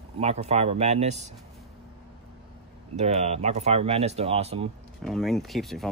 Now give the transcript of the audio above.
Microfiber Madness. They're Microfiber Madness. They're awesome. You know what I mean? Keeps it from